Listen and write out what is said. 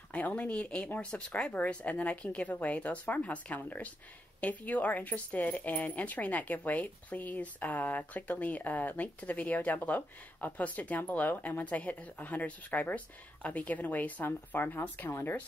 I only need 8 more subscribers and then I can give away those farmhouse calendars. If you are interested in entering that giveaway, please click the link to the video down below. I'll post it down below, and once I hit 100 subscribers, I'll be giving away some farmhouse calendars.